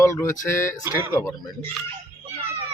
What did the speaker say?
রয়েছে state government.